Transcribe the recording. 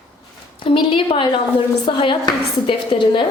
Milli bayramlarımızı hayat bilgisi defterine.